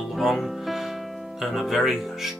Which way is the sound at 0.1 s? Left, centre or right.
Centre.